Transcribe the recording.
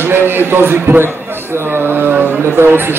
Съжаление, този проект не бе осъществен.